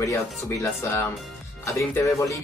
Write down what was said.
Debería subirlas a Dream TV Bolivia.